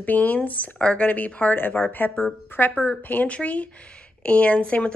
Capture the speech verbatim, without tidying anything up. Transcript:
Beans are gonna be part of our pepper prepper pantry, and same with